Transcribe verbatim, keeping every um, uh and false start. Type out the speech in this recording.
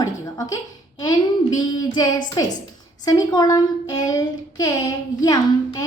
അടിക്കുക. Okay, N B J space semicolon L K M.